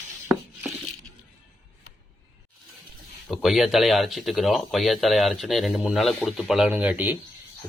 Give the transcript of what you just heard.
இப்போ கொய்யாத்தலையை அரைச்சிட்டு இருக்கிறோம். கொய்யாத்தலையை அரைச்சுன்னு 2-3 நாளாக கொடுத்து பழகணுங்காட்டி.